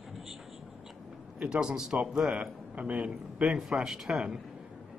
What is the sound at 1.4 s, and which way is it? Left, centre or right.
Speech, right.